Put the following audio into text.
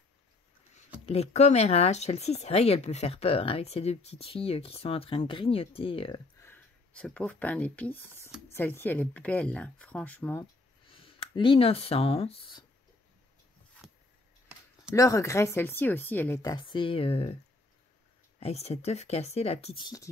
Les commérages, celle-ci, c'est vrai qu'elle peut faire peur, hein, avec ces deux petites filles qui sont en train de grignoter ce pauvre pain d'épices. Celle-ci, elle est belle, hein, franchement. L'innocence. Le regret, celle-ci aussi, elle est assez... Avec cet œuf cassé, la petite fille qui